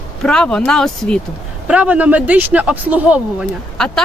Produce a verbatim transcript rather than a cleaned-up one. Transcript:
Право на освіту, Право на медичне обслуговування, а